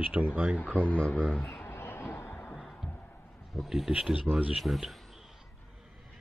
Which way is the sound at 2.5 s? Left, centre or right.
Centre.